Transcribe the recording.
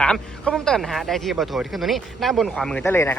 3ข้อมูลเติมนะฮะได้ที่เบอร์โทรที่ขึ้นตรงนี้ด้านบนขวามือได้เลยนะ